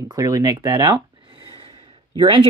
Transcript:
Can clearly make that out. Your engine